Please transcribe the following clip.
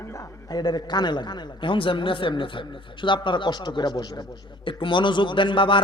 এটারে কানে লাগে। এখন যেমনি আছে এমনি থাক, শুধু আপনারা কষ্ট করে বসবেন, একটু মনোযোগ দেন বাবা।